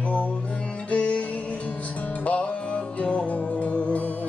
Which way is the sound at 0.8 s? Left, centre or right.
Left.